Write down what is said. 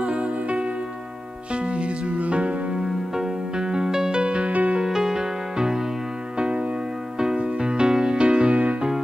She's a rose.